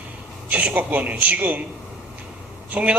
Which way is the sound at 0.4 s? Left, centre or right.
Right.